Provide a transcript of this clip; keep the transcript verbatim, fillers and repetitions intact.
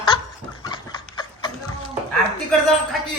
अरे तिकडे जाऊन खा की.